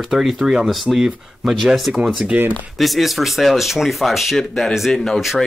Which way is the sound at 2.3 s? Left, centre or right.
Right.